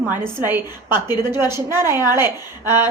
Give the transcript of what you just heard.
മനസ്സിലായി. 10-25 വർഷം ഞാൻ അയാളെ